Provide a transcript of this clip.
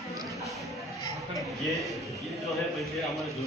ये जो है पैसे हमारे।